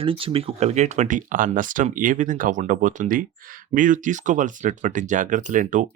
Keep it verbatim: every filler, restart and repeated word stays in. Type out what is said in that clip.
నుంచి మీకు కలిగేటువంటి ఆ నష్టం ఏ విధంగా ఉండబోతుంది, మీరు తీసుకోవాల్సినటువంటి జాగ్రత్తలేంటో.